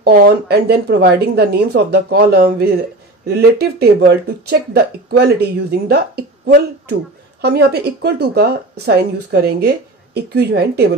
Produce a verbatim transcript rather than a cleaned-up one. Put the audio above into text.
On and then providing the names of the column with relative table to check the equality using the equal to. हम यहाँ पे equal to का sign use करेंगे equi join table.